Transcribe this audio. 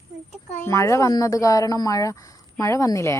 മഴ വന്നത് കാരണം മഴ വന്നില്ലേ?